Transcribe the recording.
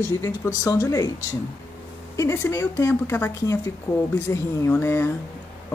Vivem de produção de leite. E nesse meio tempo que a vaquinha ficou, o bezerrinho, né?